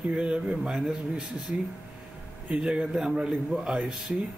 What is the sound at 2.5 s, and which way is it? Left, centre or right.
Speech, centre.